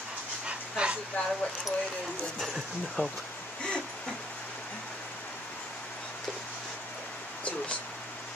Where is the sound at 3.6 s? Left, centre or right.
Centre.